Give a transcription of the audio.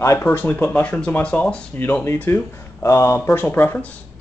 I personally put mushrooms in my sauce. You don't need to. Personal preference.